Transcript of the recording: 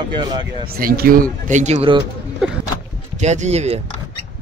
Thank you, thank you bro. क्या चाहिए भैया?